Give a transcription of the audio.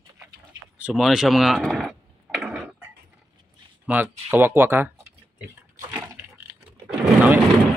So mao na siya mga kawakwak ha. Nami.